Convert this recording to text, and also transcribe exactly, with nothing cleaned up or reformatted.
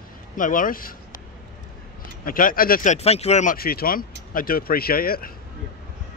No worries. Okay, as I said, thank you very much for your time. I do appreciate it. Yeah.